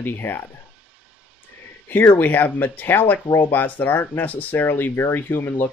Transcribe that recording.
Had. Here we have metallic robots that aren't necessarily very human looking.